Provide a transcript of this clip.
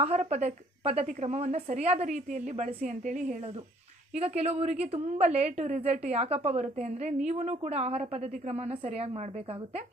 ಆಹಾರ ಪದ್ಧತಿ ಕ್ರಮವನ್ನು ಸರಿಯಾದ ರೀತಿಯಲ್ಲಿ ಬಳಸಿ ಅಂತೇಳಿ ಹೇಳೋದು. ಈಗ ಕೆಲವರಿಗೆ ತುಂಬ ಲೇಟ್ ರಿಸಲ್ಟ್ ಯಾಕಪ್ಪ ಬರುತ್ತೆ ಅಂದರೆ, ನೀವು ಕೂಡ ಆಹಾರ ಪದ್ಧತಿ ಕ್ರಮನ ಸರಿಯಾಗಿ ಮಾಡಬೇಕಾಗುತ್ತೆ.